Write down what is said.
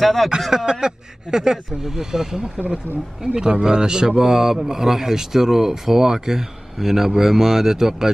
هذاك إيش رأيك؟ طبعا الشباب راح يشتروا فواكه هنا، أبو عماد أتوقع.